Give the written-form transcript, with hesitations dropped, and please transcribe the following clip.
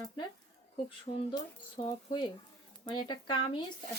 আপনার খুব সুন্দর সফট হয়ে, মানে একটা কামিজ।